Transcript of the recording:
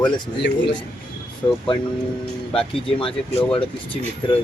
लेवलच नाही. सो पण बाकी जे माझे क्लब 38चे मित्र.